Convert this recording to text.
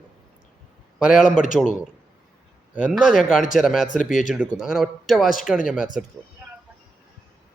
മലയാളം പഠിച്ചോളൂ എന്ന് പറഞ്ഞു. എന്നാൽ ഞാൻ കാണിച്ചു തരാം മാത്സിൽ PhD എടുക്കുന്നു. അങ്ങനെ ഒറ്റ വാശിക്കാണ് ഞാൻ മാത്സ് എടുത്തത്.